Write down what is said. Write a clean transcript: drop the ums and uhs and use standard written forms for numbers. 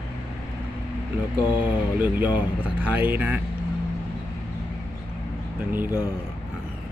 แล้วก็เรื่องย่อภาษาไทยนะฮะ ตอนนี้ก็